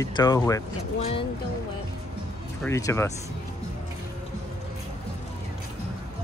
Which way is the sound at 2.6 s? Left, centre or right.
Centre.